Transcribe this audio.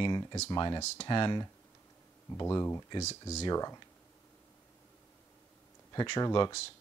Green is -10, blue is 0. The picture looks